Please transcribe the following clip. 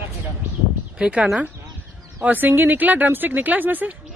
फेंका ना। और सिंगी निकला, ड्रमस्टिक निकला इसमें से?